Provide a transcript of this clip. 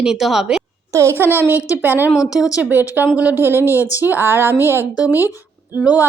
নিতে হবে। তো এখানে আমি একটি প্যানের মধ্যে হচ্ছে ব্রেড ক্রামগুলো ঢেলে নিয়েছি, আর আমি একদমই লো।